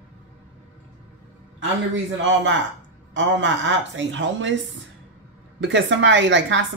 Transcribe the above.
I'm the reason all my ops ain't homeless. Because somebody like constantly.